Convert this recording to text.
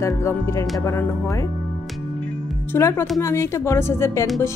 দম বিরিয়ানিটা বানানো হয়। চুলার প্রথমে আমি একটা বড় সাইজের প্যান বসিয়ে